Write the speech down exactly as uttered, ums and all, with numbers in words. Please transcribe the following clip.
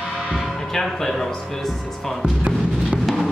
I can't play drums, but it's, it's fun.